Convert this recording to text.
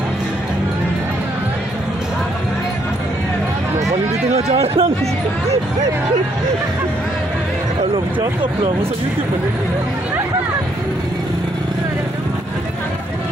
Paling di tengah jalan. Alah, bercakap lah, masuk YouTube kan.